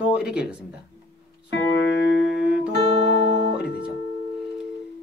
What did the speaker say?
도 이렇게 읽었습니다. 솔, 도 이렇게 되죠.